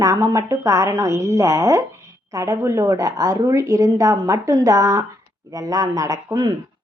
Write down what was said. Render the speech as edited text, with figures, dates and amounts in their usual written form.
நாம் மட்டும் காரணம் இல்லை, கடவுளோட அருள் இருந்தால் மட்டும்தான் இதெல்லாம் நடக்கும்.